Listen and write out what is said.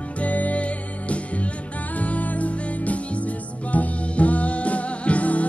De la tarde en mis espaldas.